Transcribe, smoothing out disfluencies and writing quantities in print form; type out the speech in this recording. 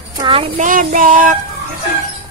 Cari bebek.